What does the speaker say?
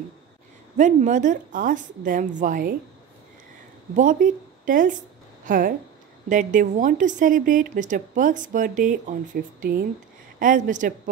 When mother asks them why, Bobby tells her that they want to celebrate Mr. Perk's birthday on 15th, as Mr.